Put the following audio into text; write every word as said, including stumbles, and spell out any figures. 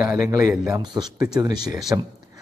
ജാലങ്ങളെയെല്ലാം സൃഷ്ടിച്ചതിനു ശേഷം.